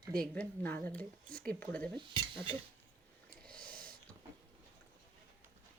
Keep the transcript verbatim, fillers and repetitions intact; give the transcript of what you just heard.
দেখবেন, না দেখলে স্কিপ করে দেবেন। ওকে।